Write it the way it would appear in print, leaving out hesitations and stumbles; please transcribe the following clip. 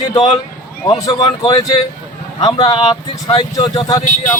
দল অংশগ্রহণ করেছে। আমরা আর্থিক সাহায্য যথারীতি।